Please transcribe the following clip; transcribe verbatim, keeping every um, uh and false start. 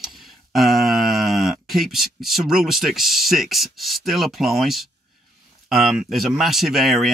Uh, keeps so rule of sticks six still applies. Um, there's a massive area.